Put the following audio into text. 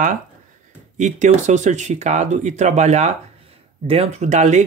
e ter o seu certificado e trabalhar dentro da